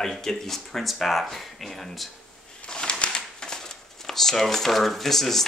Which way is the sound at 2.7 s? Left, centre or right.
Centre.